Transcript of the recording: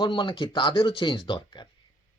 মানে কি তাদেরও চেঞ্জ দরকার।